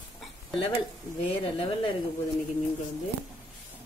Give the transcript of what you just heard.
Level வேற லெவலில் இருக்க போகுது இன்னைக்கு மீன் குழம்பு.